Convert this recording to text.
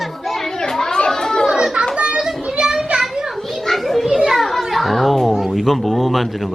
오, 이건 뭐 만드는